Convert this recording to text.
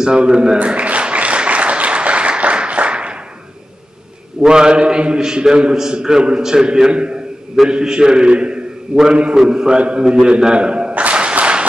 Thousand naira. World English Language Scrabble Champion, beneficiary 1.5 million naira.